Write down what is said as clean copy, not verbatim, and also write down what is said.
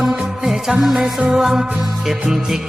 ให้ช้ำในสวง เก็บจิก